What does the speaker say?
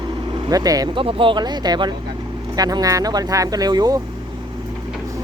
แล้วแต่มันก็พอๆกันแหล้วแต่วัน การทำงานนะวันไทม์ก็เร็วอยู่